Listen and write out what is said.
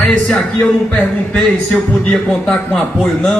Esse aqui eu não perguntei se eu podia contar com apoio, não.